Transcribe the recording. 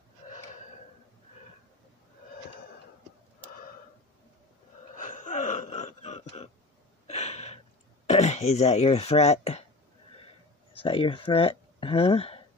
Is that your threat? Is that your threat? Huh?